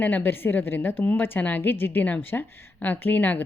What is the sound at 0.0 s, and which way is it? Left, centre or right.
A woman's voice, left.